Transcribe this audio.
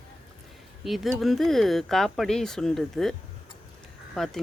இது வந்து காப்படி சுண்டுது.